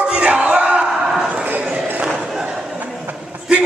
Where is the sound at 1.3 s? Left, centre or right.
Right.